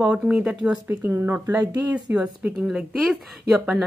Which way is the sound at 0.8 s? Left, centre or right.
Right.